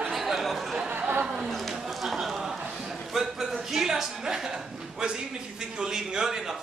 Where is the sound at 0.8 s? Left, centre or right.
Right.